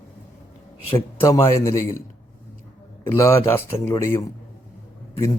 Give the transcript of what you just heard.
ശക്തമായ നിലയിൽ എല്ലാ രാഷ്ട്രങ്ങളുടെയും.